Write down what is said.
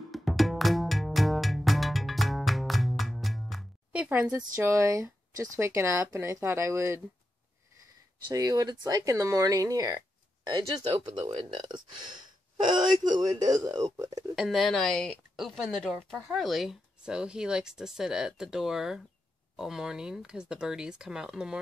Hey friends, it's Joy. Just waking up and I thought I would show you what it's like in the morning here. I just opened the windows. I like the windows open. And then I open the door for Harley. So he likes to sit at the door all morning because the birdies come out in the morning.